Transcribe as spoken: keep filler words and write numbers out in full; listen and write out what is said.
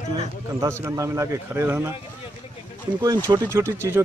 में कंधा से कंधा मिला के खड़े रहना, इनको इन छोटी छोटी चीज़ों।